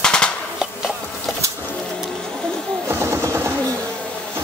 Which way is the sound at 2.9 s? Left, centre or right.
Right.